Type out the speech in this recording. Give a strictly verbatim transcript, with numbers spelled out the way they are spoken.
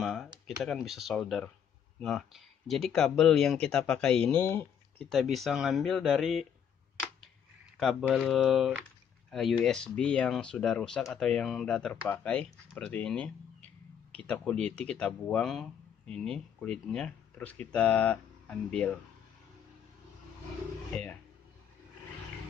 Kita kan bisa solder. Nah, jadi kabel yang kita pakai ini kita bisa ngambil dari kabel U S B yang sudah rusak atau yang sudah terpakai seperti ini. Kita kuliti, kita buang ini kulitnya, terus kita ambil ya.